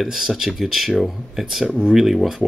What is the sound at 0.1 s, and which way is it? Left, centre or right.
Speech, centre.